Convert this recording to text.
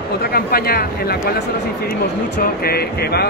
Otra campaña en la cual nosotros incidimos mucho, que va